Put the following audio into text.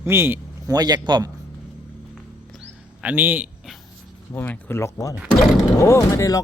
มีหัวแยกพร้อม อันนี้ ว่าแม่นคือล็อกวะเนี่ยโอ้ไม่ได้ล็อก